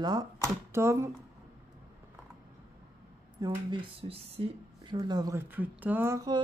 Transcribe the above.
Là, au tome. Et enlever ceci, je laverai plus tard.